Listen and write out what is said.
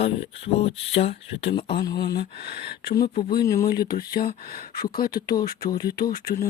Свого Отця святими ангелами. Чи ми повинні, милі друзі, шукати того, що не